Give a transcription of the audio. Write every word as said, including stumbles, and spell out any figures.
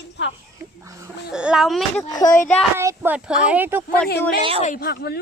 เราไม่เคยได้เปิดเผยให้ทุกคนดูแล้ว ใส่ผักมัน